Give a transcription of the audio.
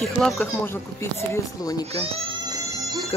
В таких лавках можно купить себе слоника.